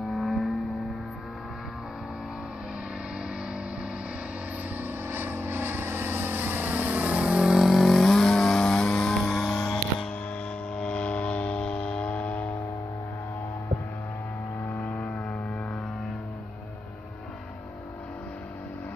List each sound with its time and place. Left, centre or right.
0.1 s vehicle: centre
4.7 s vehicle: right
7.4 s vehicle: centre
9.2 s music: centre
10.8 s mains hum: left
14.8 s vehicle: left